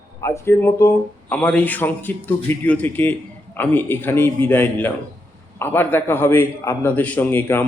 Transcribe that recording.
আজকের মতো আমার এই সংক্ষিপ্ত ভিডিও থেকে আমি এখানেই বিদায় নিলাম। আবার দেখা হবে আপনাদের সঙ্গে গ্রাম।